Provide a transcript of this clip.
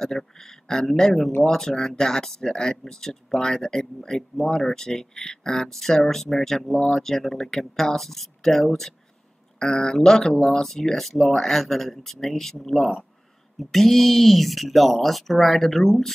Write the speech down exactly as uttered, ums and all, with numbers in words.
Other and navigable water and that is administered by the Admiralty. And source maritime law generally encompasses both uh, local laws, U S law, as well as international law. These laws provide the rules.